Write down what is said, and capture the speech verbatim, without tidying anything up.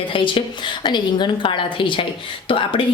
થાય છે અને રીંગણ કાળા થઈ જાય. તો આપણે.